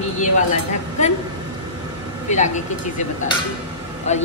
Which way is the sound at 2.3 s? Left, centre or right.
Left.